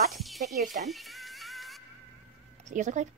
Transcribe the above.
The ears done. The ears look like.